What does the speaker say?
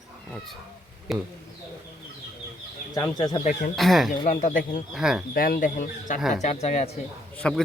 আচ্ছা। চামচা দেখেন, যে উলানটা দেখেন, ব্যান দেখেন, চারটা চার জায়গায় আছে। সব।